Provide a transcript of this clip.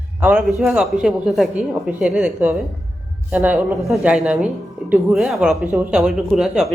আমরা বেশিরভাগ অফিসে বসে থাকি, অফিসে এলে দেখতে পাবে, কেন অন্য কোথাও যাই না আমি। একটু ঘুরে আবার অফিসে বসে, আবার একটু ঘুরে আসি অফিস।